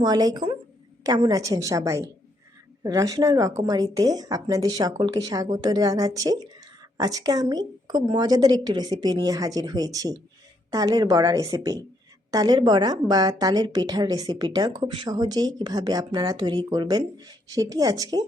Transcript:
আলাইকুম, কেমন আছেন সবাই? রসনার রকমারিতে আপনাদের সকলকে স্বাগত জানাচ্ছি। আজকে আমি খুব মজাদার একটি রেসিপি নিয়ে হাজির হয়েছি, তালের বড়া রেসিপি। তালের বড়া বা তালের পিঠার রেসিপিটা খুব সহজেই কিভাবে আপনারা তৈরি করবেন সেটি আজকে